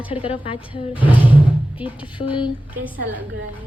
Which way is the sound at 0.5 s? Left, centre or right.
Centre.